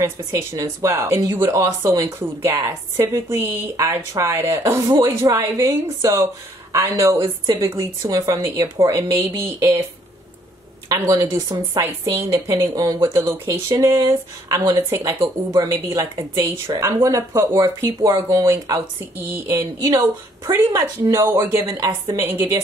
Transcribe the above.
Transportation as well. And you would also include gas. Typically, I try to avoid driving, so I know it's typically to and from the airport, and maybe if I'm going to do some sightseeing, depending on what the location is, I'm going to take like a Uber, maybe like a day trip. I'm going to put, or if people are going out to eat and, you know, pretty much know or give an estimate and give